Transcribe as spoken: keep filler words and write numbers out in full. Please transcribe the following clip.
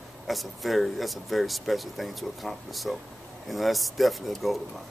That's a very, that's a very special thing to accomplish. So, you know, that's definitely a goal of mine.